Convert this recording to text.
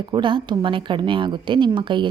ಕೂಡ ತುಂಬಾ ಕಡಿಮೆ ಆಗುತ್ತೆ ನಿಮ್ಮ ಕೈಯಲ್ಲಿ.